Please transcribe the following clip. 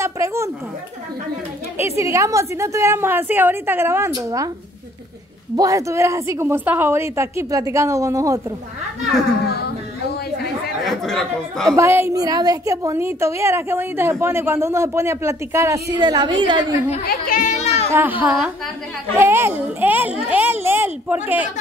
Pregunta. Y si digamos, si no estuviéramos así ahorita grabando, ¿verdad? Vos estuvieras así como estás ahorita aquí platicando con nosotros. Vaya y mira, ves qué bonito, vieras qué bonito se pone cuando uno se pone a platicar así de la vida, dijo. Es que él. Ajá. Él, porque.